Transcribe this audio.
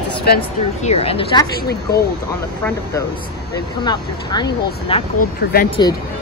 Dispensed through here, and there's actually gold on the front of those. They'd come out through tiny holes, and that gold prevented